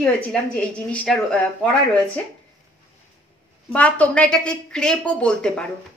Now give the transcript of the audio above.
হয়েছিলাম যে এই জিনিসটা পড়া রয়েছে, বা তোমরা এটাকে ক্রেপও বলতে পারো।